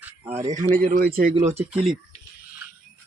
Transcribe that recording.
আর এখানে যে রয়েছে এগুলো হচ্ছে ক্লিপ।